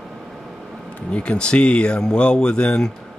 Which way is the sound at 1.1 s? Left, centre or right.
Centre.